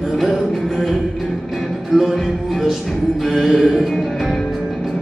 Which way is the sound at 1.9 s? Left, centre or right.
Centre.